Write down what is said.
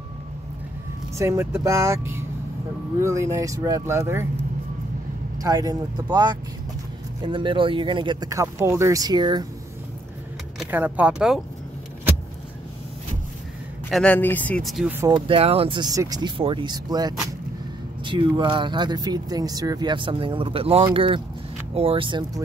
Same with the back, a really nice red leather tied in with the black. In the middle, you're going to get the cup holders here. They kind of pop out. And then these seats do fold down. It's a 60-40 split to either feed things through if you have something a little bit longer, or simply